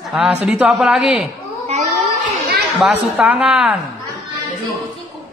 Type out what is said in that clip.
Nah, sudah itu apa lagi? Basuh tangan.